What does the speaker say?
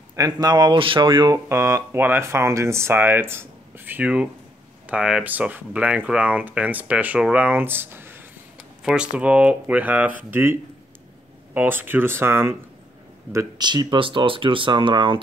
And now I will show you what I found inside. A few types of blank round and special rounds. First of all, we have the Ozkursan, the cheapest Ozkursan round.